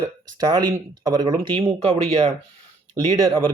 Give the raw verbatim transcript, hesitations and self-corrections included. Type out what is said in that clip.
ஸ்டாலின் அவர்களும் திமுகவுடைய லீடர் அவர்கள்.